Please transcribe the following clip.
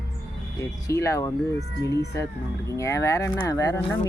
சீலா வந்து மெலிசாக எடுத்துன்னு வந்திருக்கீங்க. வேற என்ன? வேற என்ன?